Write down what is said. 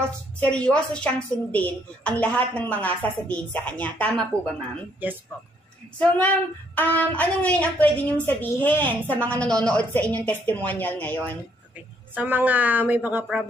Seryoso siyang sundin ang lahat ng mga sasabihin sa kanya. Tama po ba, ma'am? Yes po. So, ma'am, ano ngayon ang pwede niyong sabihin sa mga nanonood sa inyong testimonial ngayon? Okay. Sa mga may mga problem